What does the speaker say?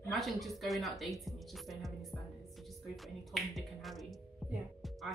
Imagine just going out dating, you just don't have any standards. You just go for any Tom, Dick and Harry. Yeah. I